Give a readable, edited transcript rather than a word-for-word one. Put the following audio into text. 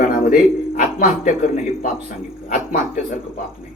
पुराणामध्ये आत्महत्या करणं हे पाप सांगितलं. आत्महत्येसारखं पाप नाही.